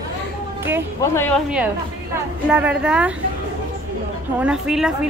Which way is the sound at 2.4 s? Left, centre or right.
Centre.